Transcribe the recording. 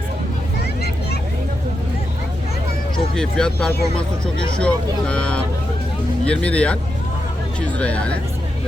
Çok iyi. Fiyat performansı çok iyi. Şu 20 riyal. 200 lira yani.